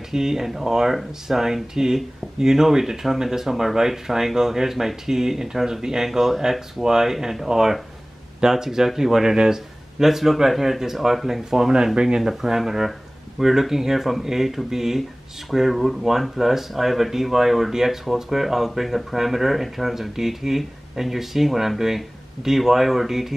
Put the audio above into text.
T and r sine t. You know we determined this from our right triangle. Here's my t in terms of the angle x, y, and r. That's exactly what it is. Let's look right here at this arclength formula and bring in the parameter. We're looking here from A to B, square root 1 plus, I have a dy over dx whole square. I'll bring the parameter in terms of dt, and you're seeing what I'm doing. Dy over dt.